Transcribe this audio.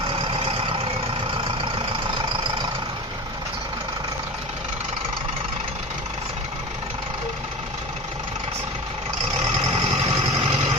(no speech)